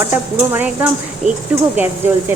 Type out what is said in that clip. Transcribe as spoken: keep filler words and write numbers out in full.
ঘরটা পুরো মানে একদম একটুকু গ্যাস জ্বলছে।